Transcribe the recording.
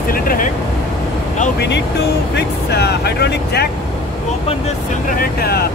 Cylinder head. Now we need to fix hydraulic jack to open this cylinder head.